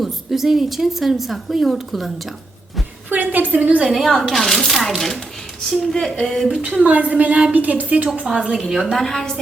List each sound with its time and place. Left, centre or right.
0.0 s a woman's voice: centre
3.1 s a sound: right
3.8 s a woman's voice: centre
6.6 s a woman's voice: right
8.5 s a woman's voice: centre